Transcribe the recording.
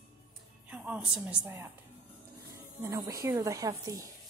How awesome is that? And then over here they have the